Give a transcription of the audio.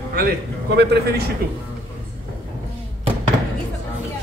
Ale, come preferisci tu?